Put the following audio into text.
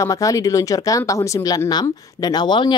Pertama kali diluncurkan tahun 96 dan awalnya